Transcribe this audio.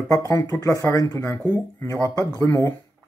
Ne pas prendre toute la farine tout d'un coup, il n'y aura pas de grumeaux.